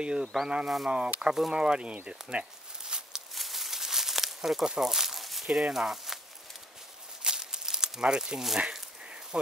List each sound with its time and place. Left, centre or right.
0.0 s speech: centre
3.3 s crumpling: centre
7.2 s crumpling: centre
9.3 s speech: centre